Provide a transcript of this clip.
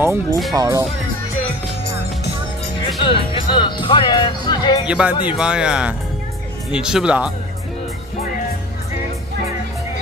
蒙古烤肉，鱼子10块钱4斤。一般地方呀，你吃不着。